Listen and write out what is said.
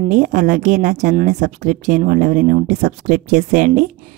అలాగే నా ఛానల్ని సబ్స్క్రైబ్ చేయని వాళ్ళు ఎవరైనా ఉంటే సబ్స్క్రైబ్ చేసేయండి.